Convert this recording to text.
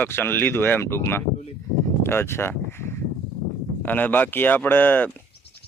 લીધું એમ ટૂંકમાં. અચ્છા, અને બાકી આપણે.